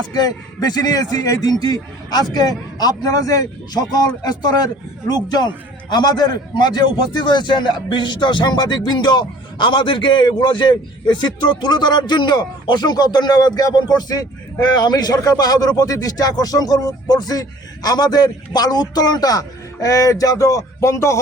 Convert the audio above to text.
আজকে বেছে নিয়েছি এই দিনটি। আজকে আপনারা যে সকল স্তরের লোকজন আমাদের মাঝে উপস্থিত হয়েছেন, বিশিষ্ট সাংবাদিকবৃন্দ, আমাদেরকে এগুলো যে চিত্র তুলে ধরার জন্য অসংখ্য ধন্যবাদ জ্ঞাপন করছি। আমি সরকার বাহাদুরের প্রতি দৃষ্টি আকর্ষণ করছি, আমাদের বালু উত্তোলনটা যাতে বন্ধ।